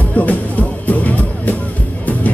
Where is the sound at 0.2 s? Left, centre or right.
Left.